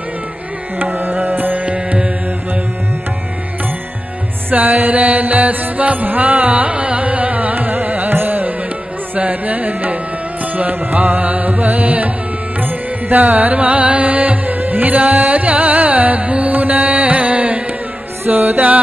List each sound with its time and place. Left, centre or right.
0.7 s music: right
4.5 s music: right
8.1 s carnatic music: right
9.1 s music: right
18.3 s music: right